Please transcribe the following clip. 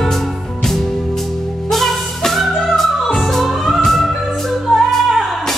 But I stopped it all so I could survive.